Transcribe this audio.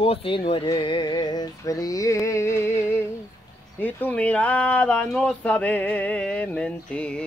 Si no eres feliz y tu mirada no sabe mentir.